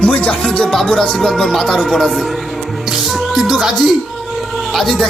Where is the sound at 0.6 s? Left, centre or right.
Centre.